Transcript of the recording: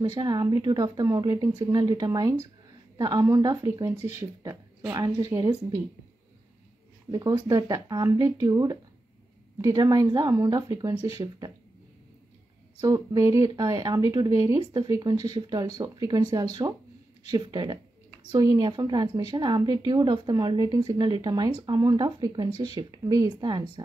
Amplitude of the modulating signal determines the amount of frequency shift. So answer here is B, because that amplitude determines the amount of frequency shift. So amplitude varies, the frequency also shifted. So in FM transmission, amplitude of the modulating signal determines amount of frequency shift. B is the answer.